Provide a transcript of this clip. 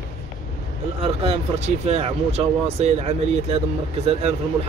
الأرقام في ارتفاع متواصل. عملية الهدم مركزه الآن في الملحق.